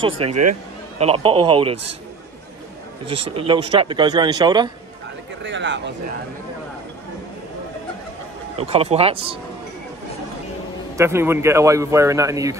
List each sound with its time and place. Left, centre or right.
0.3 s speech: right
0.9 s speech: centre
3.1 s speech: centre
5.4 s speech: right
8.5 s speech: centre
11.0 s speech: centre